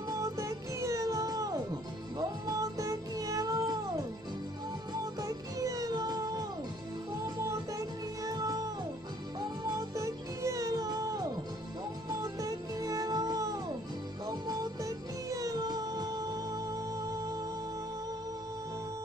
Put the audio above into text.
Como te quiero, como te quiero, como te quiero, como te quiero, como te quiero, como te quiero, como te quiero.